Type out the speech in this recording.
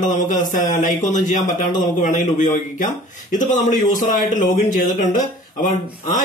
നമുക്ക് ലൈക്ക് ഒന്നും ചെയ്യാൻ പറ്റാണ്ട് നമുക്ക് വേണമെങ്കിൽ ഉപയോഗിക്കാം. ഇതിപ്പോ നമ്മൾ യൂസറായിട്ട് ലോഗിൻ ചെയ്തിട്ടുണ്ട്. അപ്പൊ ആ